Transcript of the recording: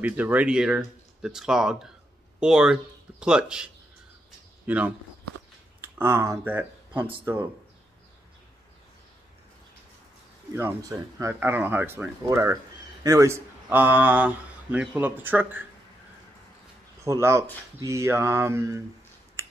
Be the radiator that's clogged, or the clutch, you know, that pumps the, you know what I'm saying? I don't know how to explain it, but whatever. Anyways, let me pull up the truck, pull out the